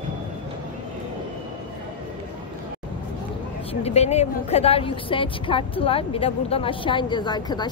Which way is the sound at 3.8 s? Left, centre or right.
Centre.